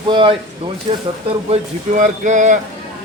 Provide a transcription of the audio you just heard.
रुपये, 270 रुपये GP mark.